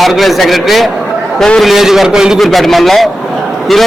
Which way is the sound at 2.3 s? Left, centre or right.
Centre.